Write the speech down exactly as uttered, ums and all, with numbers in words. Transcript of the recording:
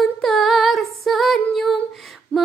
Tersenyum.